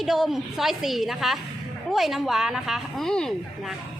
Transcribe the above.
โดมซอย4นะคะ กล้วยน้ำว้านะคะ นะ